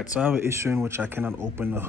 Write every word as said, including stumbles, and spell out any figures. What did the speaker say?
So I have an issue in which I cannot open the